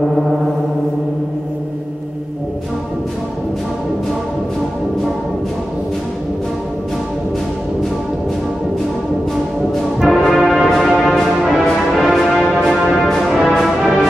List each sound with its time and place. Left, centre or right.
9.9 s brass instrument: centre
12.6 s music: centre
13.0 s brass instrument: centre